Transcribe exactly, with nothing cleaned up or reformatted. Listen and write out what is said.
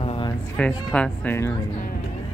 Oh, it's first class only.